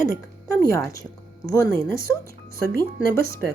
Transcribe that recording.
Та м'ячик. Вони несуть в собі небезпеку.